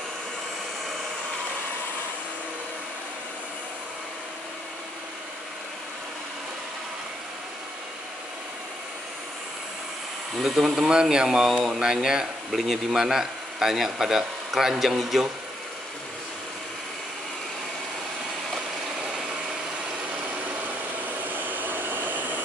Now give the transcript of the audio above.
Untuk teman-teman yang mau nanya belinya di mana, tanya pada keranjang hijau.